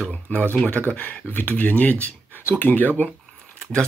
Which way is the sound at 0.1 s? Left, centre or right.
Left.